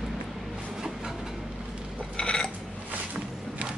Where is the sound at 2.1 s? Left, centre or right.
Left.